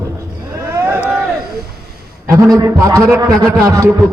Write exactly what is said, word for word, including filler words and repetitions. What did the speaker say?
এখন এই পাচারের টাকাটা আসলো।